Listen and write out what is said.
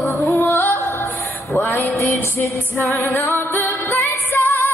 Why did you turn off the lights?